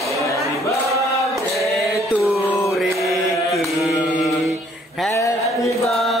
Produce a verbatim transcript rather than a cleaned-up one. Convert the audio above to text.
Happy birthday to Ricky. Happy birthday.